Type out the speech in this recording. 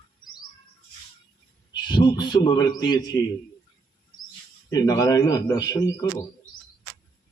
સૂક્ષ્મ વૃત્તિથી એ નારાયણના દર્શન કરો.